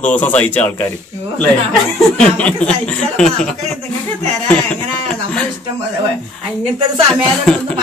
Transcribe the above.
ദിവസം സഹിച്ച ആൾക്കാർ അല്ലേ? നമുക്ക് സഹിച്ചാലോ, നമുക്ക് നിങ്ങൾക്ക് തരാം. എങ്ങനെ നമ്മളിഷ്ടം ഇങ്ങനത്തെ ഒരു സമയം.